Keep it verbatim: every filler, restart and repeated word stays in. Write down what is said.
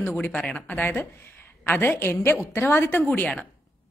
കൂടി പറയണം. അതായത് അത് എന്റെ ഉത്തരവാദിത്തം കൂടിയാണ്.